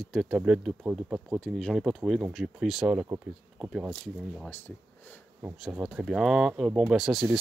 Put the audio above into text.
Petite tablette de pâte protéinée, j'en ai pas trouvé, donc j'ai pris ça à la coopérative, hein, il est resté. Donc ça va très bien. Bon bah ça c'est les